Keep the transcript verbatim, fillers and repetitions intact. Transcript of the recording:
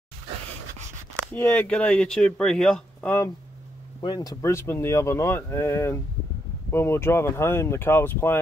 Yeah, g'day YouTube, Bree here. Um, went into Brisbane the other night, and when we were driving home, the car was playing.